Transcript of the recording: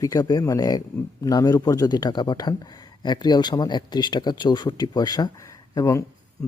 পিকআপে মানে নামের উপর যদি টাকা পাঠান 1 রিয়াল সমান 31 টাকা 64 পয়সা এবং